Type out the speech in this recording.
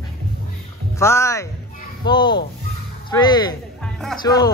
5 4 3 2.